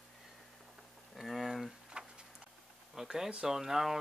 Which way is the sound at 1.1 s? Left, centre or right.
Centre.